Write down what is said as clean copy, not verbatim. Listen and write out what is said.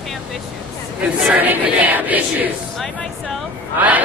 Camp issues. Concerning the camp issues. I myself.